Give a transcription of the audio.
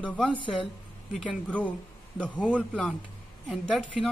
The one cell we can grow the whole plant, and that phenomenon.